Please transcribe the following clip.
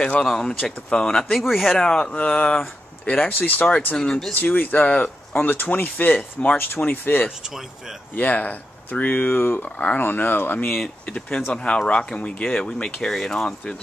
Okay, hold on. Let me check the phone. I think we head out. It actually starts in 2 weeks, on the 25th, March 25th. March 25th. Yeah, through, I don't know. I mean, it depends on how rocking we get. We may carry it on through the